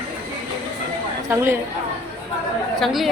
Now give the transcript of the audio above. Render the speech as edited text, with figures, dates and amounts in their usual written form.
चांगली आहे, चांगली आहे.